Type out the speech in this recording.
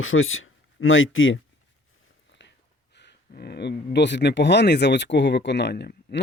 Щось знайти. Досить непоганий заводського виконання. Ну,